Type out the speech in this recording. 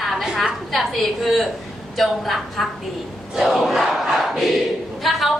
ามนะคะอันดับ4คือ จงรักภักดี จงรักภักดี ถ้าเขา